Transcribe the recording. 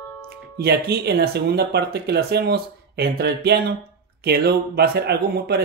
Y aquí en la segunda parte que le hacemos entra el piano, que va a ser algo muy parecido.